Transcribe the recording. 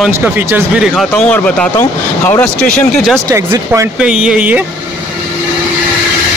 Launch का features भी दिखाता हूँ और बताता हूँ। हावड़ा स्टेशन के just exit point पे ही है ये।